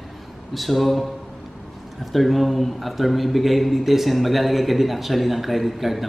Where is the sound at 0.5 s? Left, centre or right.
Centre.